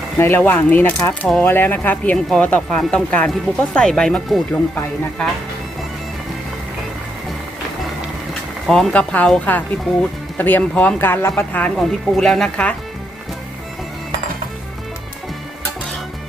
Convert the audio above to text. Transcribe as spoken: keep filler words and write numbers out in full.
ในระหว่างนี้นะคะ พอแล้วนะคะ เพียงพอต่อความต้องการพี่ปูก็ใส่ใบมะกรูดลงไปนะคะ พร้อมกะเพราค่ะพี่ปูเตรียมพร้อมการรับประทานของพี่ปูแล้วนะคะ